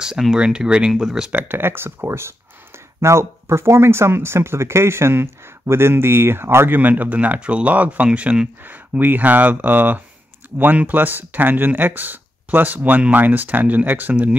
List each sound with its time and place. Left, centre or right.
0.0 s speech: centre
1.3 s speech: right